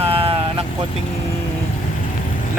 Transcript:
Ng konting.